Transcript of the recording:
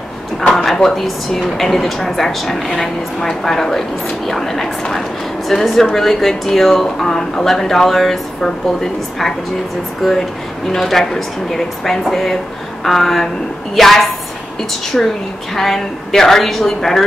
I bought these two, ended the transaction, and I used my $5 ECB on the next one. So this is a really good deal. $11 for both of these packages is good. You know, diapers can get expensive. Yes, it's true, you can. There are usually better